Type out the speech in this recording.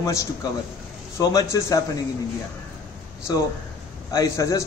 Much to cover. So much is happening in India. So I suggest.